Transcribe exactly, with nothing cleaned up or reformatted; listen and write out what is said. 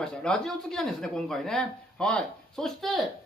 ました。ラジオ付きなんですね、今回ね。はい。そして、